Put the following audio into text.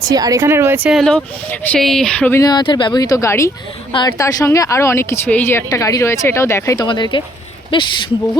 আর এখানে রয়েছে হলো সেই রবীন্দ্রনাথের ব্যবহৃত গাড়ি, আর তার সঙ্গে আরও অনেক কিছু। এই যে একটা গাড়ি রয়েছে, এটাও দেখাই তোমাদেরকে। বেশ বহু।